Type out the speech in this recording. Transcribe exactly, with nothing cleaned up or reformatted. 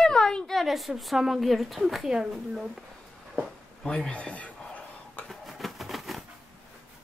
მაინტერესებს სამაგიეროდ მხიარულობ. ვაიმე დედი.